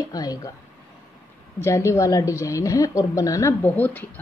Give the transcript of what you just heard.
आएगा। जाली वाला डिजाइन है और बनाना बहुत ही।